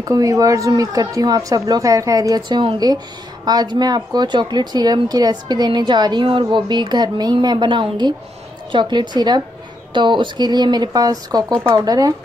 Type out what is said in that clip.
Viewers, उम्मीद करती हूँ आप सब लोग खैर खैरियत से होंगे। आज मैं आपको चॉकलेट सिरप की रेसिपी देने जा रही हूँ और वो भी घर में ही मैं बनाऊँगी चॉकलेट सिरप। तो उसके लिए मेरे पास कोको पाउडर है।